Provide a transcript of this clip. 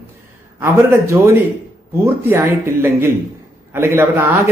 അവരുടെ ജോലി പൂർത്തിയായിട്ടില്ലെങ്കിൽ, അല്ലെങ്കിൽ അവരുടെ ആകെ